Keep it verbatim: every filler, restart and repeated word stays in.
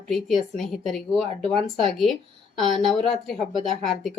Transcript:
ಪ್ರೀತಿಯ ಸ್ನೇಹಿತರಿಗೂ ಅಡ್ವಾನ್ಸ್ ಆಗಿ ಆ, ನವರಾತ್ರಿ ಹಬ್ಬದ ಹಾರ್ದಿಕ.